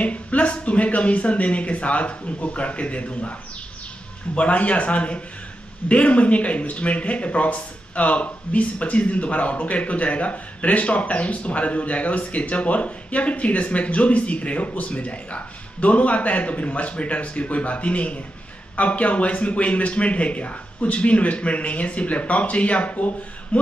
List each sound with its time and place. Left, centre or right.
0.0 s speech: left
4.4 s speech: left